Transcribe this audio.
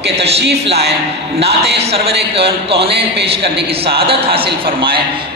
कि तशरीफ़ लाएँ, नाते सरवर कौनैन पेश करने की सआदत हासिल फरमाएँ।